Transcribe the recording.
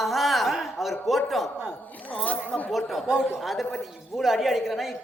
அவர் போட்டோம், மோசமா போட்டோம். போட்டோம். அதை பத்தி இவ்வளவு அடி அடிக்கிறேன்னா.